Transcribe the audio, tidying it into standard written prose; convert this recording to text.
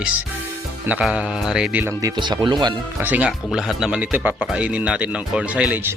Is naka-ready lang dito sa kulungan kasi nga kung lahat naman ito papakainin natin ng corn silage.